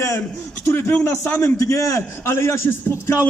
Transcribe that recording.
który był na samym dnie, ale ja się spotkałem.